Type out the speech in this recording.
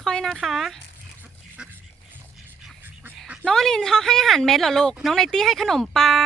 ค่อยนะคะ น้องอลินชอบให้อาหารเม็ดเหรอลูก น้องไนตี้ให้ขนมปั